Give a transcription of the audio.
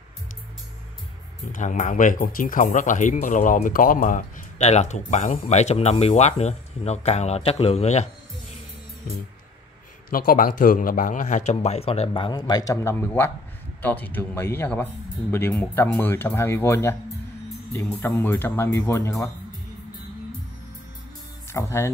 Hàng mạng về con 90 rất là hiếm, lâu lâu mới có, mà đây là thuộc bản 750W nữa thì nó càng là chất lượng nữa nha. Nó có bản thường là bản 270, còn đây bản 750W cho thị trường Mỹ nha các bác. Điện 110 120V nha. Điện 110 120V nha các bác. Các bạn thấy.